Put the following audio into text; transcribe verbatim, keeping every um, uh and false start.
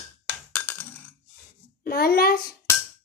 Malas.